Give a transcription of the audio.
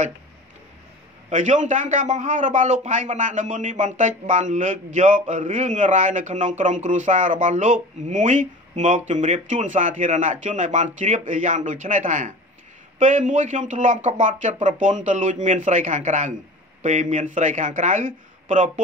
យោងតាមការបង្ហោះរបស់លោកផែងវណ្ណៈនៅមុននេះបន្តិច បានលើកយករឿងរ៉ាវនៅក្នុងក្រុមគ្រួសាររបស់លោកមួយមកជម្រាបជូនសាធារណជនឲ្យបានជ្រាបយ៉ាងដូចនេះថា ពេលមួយខ្ញុំធ្លាប់ក្បត់ចិត្តប្រពន្ធទៅលួចមានស្រីខាងក្រៅ ពេលមានស្រីខាងក្រៅប្រព